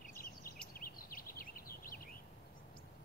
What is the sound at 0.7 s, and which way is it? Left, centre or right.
Bird vocalization, left.